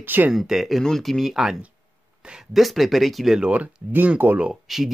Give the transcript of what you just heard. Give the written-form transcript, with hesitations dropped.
Recente în ultimii ani. Despre perechile lor, dincolo și